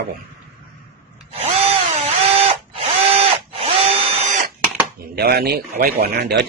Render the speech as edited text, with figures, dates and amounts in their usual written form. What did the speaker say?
ผม เดี๋ยวอันนี้เอาไว้ก่อนนะเดี๋ยว